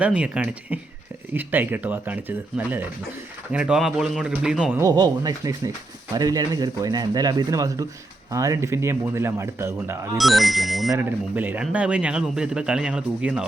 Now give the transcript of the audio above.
നീ കാണിച്ചേ, ഇഷ്ടമായി കേട്ടോ ആ കാണിച്ചത്, നല്ലതായിരുന്നു. അങ്ങനെ ടോമ ബോളും കൊണ്ട് ഡ്രിബിൾ ചെയ്യുന്നു. ഓ ഹോ, nice nice nice. മരവില്ലായിരുന്നു കയറി പോയി. ഞാൻ എന്തായാലും അഭിജിത്തിന് പാസിട്ടു. ആരും ഡിഫെൻഡ് ചെയ്യാൻ പോകുന്നില്ല, മടുത്ത്. അതുകൊണ്ട് അഭിജിത്ത് ഗോൾ അടിച്ചു. 3-2 മുമ്പിലായി. രണ്ടാമത് ഞങ്ങൾ മുമ്പിലെത്തിയപ്പോൾ കളി ഞങ്ങൾ തൂക്കിയെന്നാണ്.